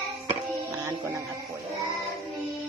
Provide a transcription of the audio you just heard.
Maan ko ng apoy.